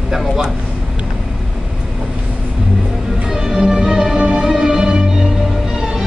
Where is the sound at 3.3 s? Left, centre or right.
Centre.